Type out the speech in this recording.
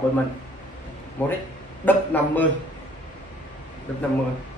Bên mình Morris W50 W50.